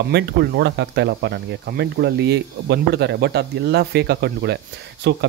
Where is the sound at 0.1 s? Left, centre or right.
Right.